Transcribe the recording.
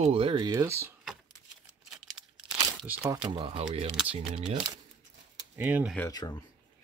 Oh, there he is. Just talking about how we haven't seen him yet. And Hattrem.